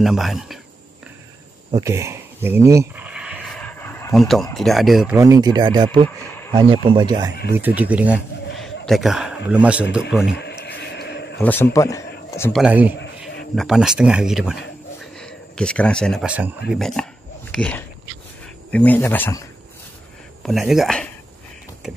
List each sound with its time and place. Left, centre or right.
0.0 s speech: centre
1.7 s a sound: centre
4.6 s speech: centre
6.0 s a sound: centre
6.5 s speech: centre
10.3 s a sound: left
11.3 s speech: centre
12.6 s speech: centre
20.4 s speech: centre